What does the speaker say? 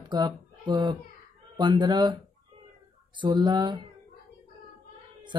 आपका 15, 16।